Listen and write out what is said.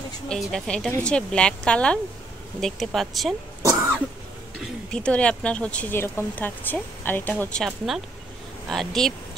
এই দেখেন, এটা হচ্ছে ব্ল্যাক কালার, দেখতে পাচ্ছেন। ভিতরে আপনার হচ্ছে যেরকম থাকছে, আর এটা হচ্ছে আপনার ডিপ।